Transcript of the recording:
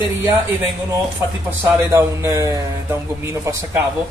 E vengono fatti passare da un gommino passacavo.